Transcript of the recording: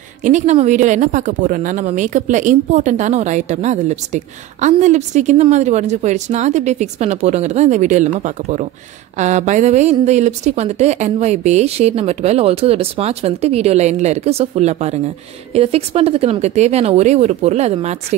இன்றைக்கி நம்ம வீடியோவில் என்ன பார்க்க போகிறோம்னா, நம்ம மேக்கப்பில் இம்பார்ட்டண்ட்டான ஒரு ஐட்டம்னா அது லிப்ஸ்டிக். அந்த லிப்ஸ்டிக் இந்த மாதிரி உடஞ்சி போயிடுச்சுன்னா அது எப்படி ஃபிக்ஸ் பண்ண போகிறோங்கிறத இந்த வீடியோவில் நம்ம பார்க்க போகிறோம். பை the வே, இந்த லிப்ஸ்டிக் வந்துட்டு NY Bae shade number 12. Also இதோட ஸ்வாட்ச் வந்துட்டு வீடியோ லைனில் இருக்குது. ஸோ ஃபுல்லாக பாருங்கள். இதை ஃபிக்ஸ் பண்ணுறதுக்கு நமக்கு தேவையான ஒரே ஒரு பொருள் அது மேட்ஸ்டிக்.